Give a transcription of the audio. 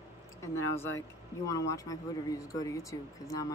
And then I was like, you want to watch my food reviews, go to YouTube, because now my